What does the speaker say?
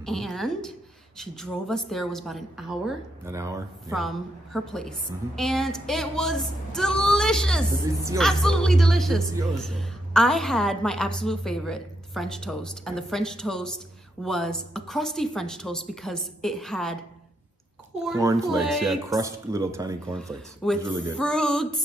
And she drove us there. It was about an hour. An hour from her place. And it was delicious. Delicioso. Absolutely delicious. Delicioso. I had my absolute favorite French toast, and the French toast was a crusty French toast because it had cornflakes. Yeah, crushed little tiny cornflakes with really good. Fruits.